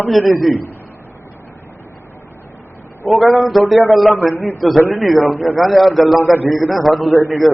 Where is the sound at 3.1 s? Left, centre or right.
Centre.